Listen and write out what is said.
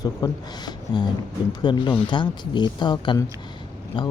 สู่คน เป็นเพื่อนร่วมทางที่ดีต่อกัน